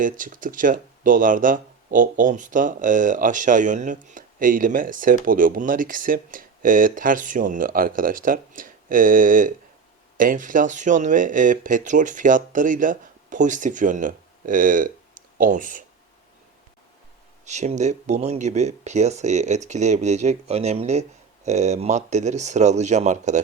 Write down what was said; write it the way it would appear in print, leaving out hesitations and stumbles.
Çıktıkça dolarda ons da aşağı yönlü eğilime sebep oluyor. Bunlar ikisi ters yönlü arkadaşlar. Enflasyon ve petrol fiyatlarıyla pozitif yönlü ons. Şimdi bunun gibi piyasayı etkileyebilecek önemli maddeleri sıralayacağım arkadaşlar.